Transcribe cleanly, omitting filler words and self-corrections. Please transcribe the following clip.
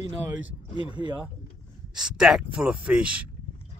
He knows in here, stacked full of fish.